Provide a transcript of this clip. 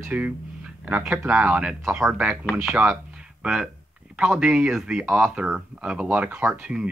Two, and I've kept an eye on it. It's a hardback one shot, but Paladini is the author of a lot of cartoon